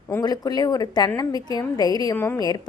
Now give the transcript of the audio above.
உங்களுக்குள்ளே ஒரு தன்னம்பிக்கையும் தைரியமும் ஏற்படும்.